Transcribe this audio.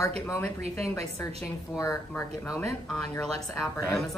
Market Moment briefing by searching for Market Moment on your Alexa app or Amazon.